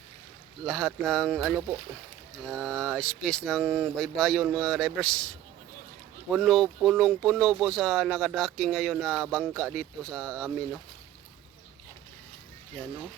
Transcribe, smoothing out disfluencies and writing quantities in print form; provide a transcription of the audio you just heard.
Lahat ng ano po, space ng baybayon, mga divers. Puno, punong-puno po sa nakadaking ngayon na bangka dito sa amin, no. Yan, no.